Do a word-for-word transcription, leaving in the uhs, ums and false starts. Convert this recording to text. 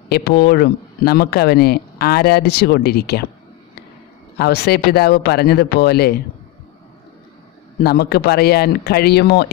എപ്പോഴും നമുക്കവനെ ആരാധിച്ചു കൊണ്ടിരിക്കാം. ഔസേപ്പിതാവ് പറഞ്ഞതുപോലെ നമുക്ക് പറയാൻ കഴിയുമോ?